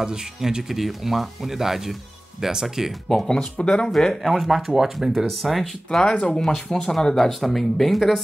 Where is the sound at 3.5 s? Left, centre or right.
Left.